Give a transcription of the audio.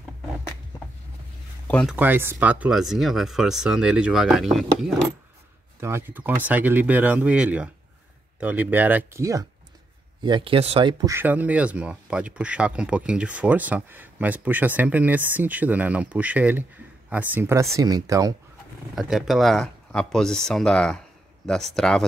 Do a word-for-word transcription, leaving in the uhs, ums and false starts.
Quanto com a espátulazinha, vai forçando ele devagarinho aqui, ó. Então aqui tu consegue liberando ele, ó. Então libera aqui, ó. E aqui é só ir puxando mesmo, ó. Pode puxar com um pouquinho de força, ó, mas puxa sempre nesse sentido, né? Não puxa ele assim pra cima. Então, até pela a posição da, das travas.